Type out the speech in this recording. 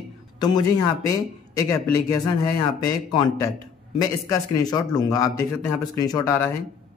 तो मुझे यहाँ पे एक एप्लीकेशन है, यहाँ पे कॉन्टैक्ट, मैं इसका स्क्रीनशॉट लूँगा। आप देख सकते हैं यहाँ पे स्क्रीनशॉट आ रहा है।